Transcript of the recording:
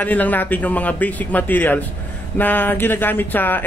Lang natin yung mga basic materials na ginagamit sa